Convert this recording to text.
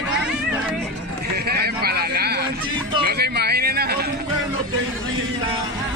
Para nada. No se imagine nada.